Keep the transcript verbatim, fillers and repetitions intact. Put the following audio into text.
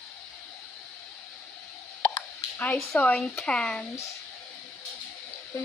I saw in cams.